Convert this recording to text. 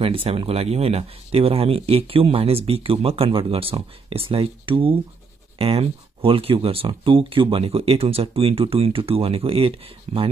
27 को लागि होइन। त्यही भएर हामी ए cube minus be क्युबमा convert गर्छौँ। यसलाई 2m whole cube गर्छौँ। 2 क्युब भनेको 8 हुन्छ, 2 इन्टु 2 इन्टु 2 भनेको 8।